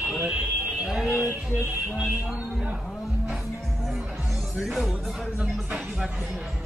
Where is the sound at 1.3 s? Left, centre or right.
Right.